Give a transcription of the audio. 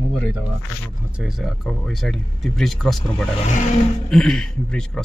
Uber वयता आख्खो road वय सायडीन ती ब्रीज क्रॉस करूंक पडटा, ब्रीज क्रॉस.